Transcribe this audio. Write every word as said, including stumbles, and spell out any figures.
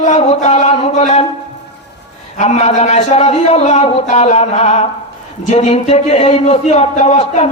তাআলা আনহু বলেন, আম্মা জান আয়েশা রাদিয়াল্লাহু তাআলা আনহা যেদিন থেকে এই নসিহতটা ওয়াজটা।